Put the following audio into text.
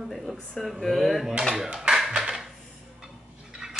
They look so good. Oh my God.